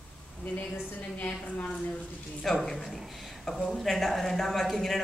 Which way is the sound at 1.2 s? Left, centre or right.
Left.